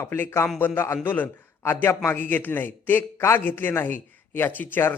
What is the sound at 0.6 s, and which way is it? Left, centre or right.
A man's voice, left.